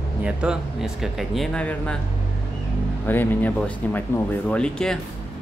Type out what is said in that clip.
Нету, несколько дней, наверное. Времени не было снимать новые ролики.